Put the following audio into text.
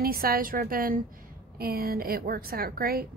Any size ribbon, and it works out great.